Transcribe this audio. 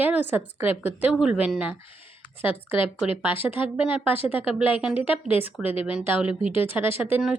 ও subscribe করতে ভুলবেন না। সাবস্ক্রাইব করে পাশে থাকবেন আর পাশে থাকা বেল আইকনটিটা প্রেস করে দেবেন, তাহলে ভিডিও ছাড়ার সাথে।